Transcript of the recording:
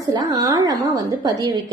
ஆழமா வந்து பதிய வைக்க.